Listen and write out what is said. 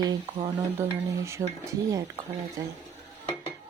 কোনো ধরনের সবজি অ্যাড করা যায়।